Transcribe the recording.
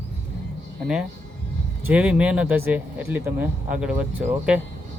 અને જેવી મહેનત હશે એટલી તમે આગળ વધશો. ઓકે.